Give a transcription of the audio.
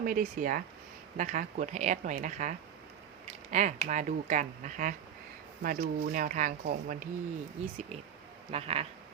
ไม่ได้เสีย นะคะ กดให้แอดหน่อยนะคะ อ่ะมาดูกันนะคะ มาดูแนวทางของวันที่ 21 นะคะ